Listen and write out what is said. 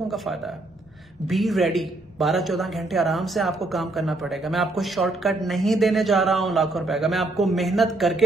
का फायदा है। बी रेडी, 12-14 घंटे आराम से आपको काम करना पड़ेगा। मैं आपको शॉर्टकट नहीं देने जा रहा हूं लाखों रुपए का, मैं आपको मेहनत करके।